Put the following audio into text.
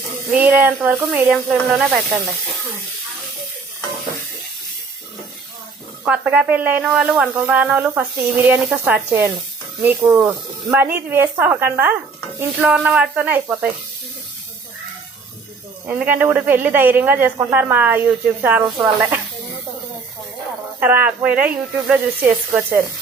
వీలైనంత వరకు మీడియం ఫ్లేమ్లోనే పెట్టండి. కొత్తగా పెళ్ళైన వాళ్ళు, వంటలు రాని వాళ్ళు ఫస్ట్ ఈ బిర్యానీతో స్టార్ట్ చేయండి. మీకు మనీ వేస్ట్ అవ్వకుండా ఇంట్లో ఉన్న వాటితోనే అయిపోతాయి. ఎందుకంటే ఇప్పుడు పెళ్ళి ధైర్యంగా చేసుకుంటున్నారు మా యూట్యూబ్ ఛానల్స్ వల్లే. రాకపోయినా యూట్యూబ్లో చూసి చేసుకోవచ్చు.